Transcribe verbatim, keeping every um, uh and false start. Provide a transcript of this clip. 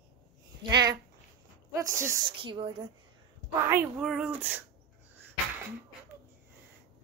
Yeah. Let's just keep it like that. Bye, world.